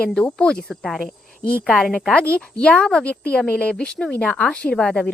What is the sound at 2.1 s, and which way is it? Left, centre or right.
A woman's voice, left.